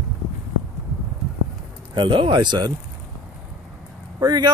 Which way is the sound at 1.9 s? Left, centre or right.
Right.